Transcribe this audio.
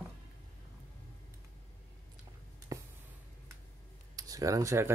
Sekarang saya akan